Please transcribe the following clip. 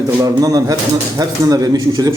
Aydıqlarından hepsinden de vermiş uçacak.